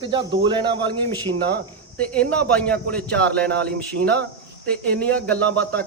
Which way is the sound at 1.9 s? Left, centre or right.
Centre.